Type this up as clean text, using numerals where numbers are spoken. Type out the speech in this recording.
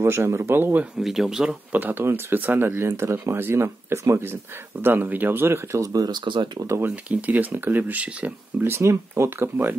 Уважаемые рыболовы, видеообзор подготовлен специально для интернет-магазина F-Magazine. В данном видеообзоре хотелось бы рассказать о довольно-таки интересной колеблющейся блесне от компании.